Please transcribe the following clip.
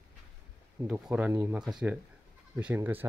दख'रानि माखासे बेसेन गोसा।